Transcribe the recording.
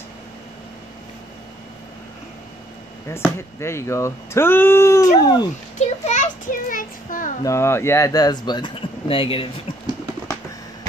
That's a hit. There you go. 2! 2 plus 2 makes 4. No, yeah, it does, but negative.